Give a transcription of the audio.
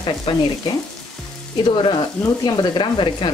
Cut பண்ணியிருக்கேன். இது ஒரு 150 கிராம் வரைக்கும்.